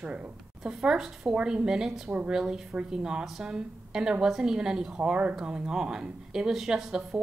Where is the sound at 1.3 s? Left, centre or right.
Centre.